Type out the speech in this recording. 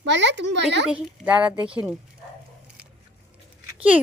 বলো, তুমি বলো। দেখি দেখি, দাঁড়া দেখে নি। কি?